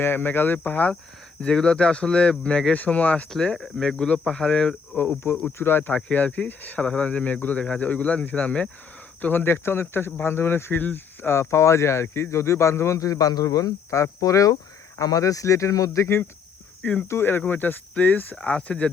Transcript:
মেঘালয় পাহাড়, যেগুলোতে আসলে মেঘের সময় আসলে মেঘগুলো পাহাড়ের উপর উঁচুরায় থাকে আর কি, সাদা সাদা যে মেঘগুলো দেখা যায় ওইগুলো নিচে নামে, তখন দেখতে অনেকটা বান্দরবনের ফিল পাওয়া যায় আর কি। যদিও বান্দরবন তো বান্দরবন, তারপরেও আমাদের সিলেটের মধ্যে কিন্তু এরকম একটা প্লেস আছে।